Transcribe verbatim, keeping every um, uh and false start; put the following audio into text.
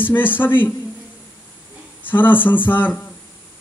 इसमें सभी सारा संसार।